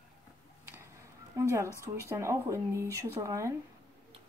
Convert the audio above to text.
Und ja, das tue ich dann auch in die Schüssel rein.